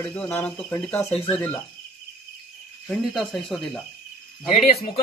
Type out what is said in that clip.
ನಾನಂತೂ ಖಂಡಿತ ಸಹಿಸೋದಿಲ್ಲ, ಖಂಡಿತ ಸಹಿಸೋದಿಲ್ಲ. ಜೆಡಿಎಸ್ ಮುಖ.